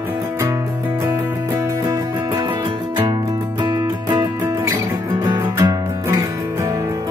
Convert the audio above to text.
(no speech)